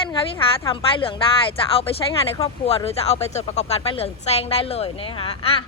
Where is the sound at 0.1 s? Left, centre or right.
Centre.